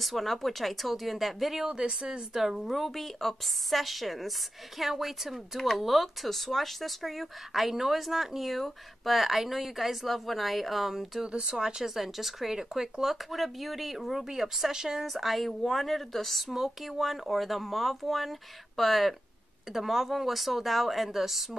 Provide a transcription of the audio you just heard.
This one up, which I told you in that video. This is the Ruby Obsessions. I can't wait to do a look, to swatch this for you. I know it's not new, but I know you guys love when I do the swatches and just create a quick look. Huda Beauty Ruby Obsessions. I wanted the smoky one or the mauve one, but the mauve one was sold out and the